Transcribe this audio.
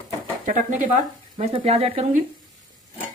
चटकने के बाद मैं इसमें प्याज ऐड करूंगी।